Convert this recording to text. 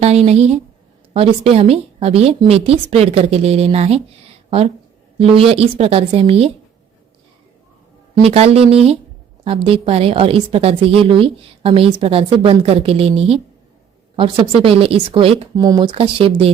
नहीं है। और इस पे हमें अब ये मेथी स्प्रेड करके ले लेना है और लोइयाँ इस प्रकार से हमें ये निकाल लेनी है, आप देख पा रहे हैं। और इस प्रकार से ये लोई हमें इस प्रकार से बंद करके लेनी है। और सबसे पहले इसको एक मोमोज का शेप दे।